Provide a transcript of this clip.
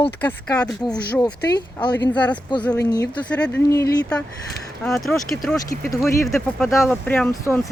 Gold Cascade був жовтий, але він зараз позеленів до середини літа. Трошки-трошки підгорів, де попадало прям сонце.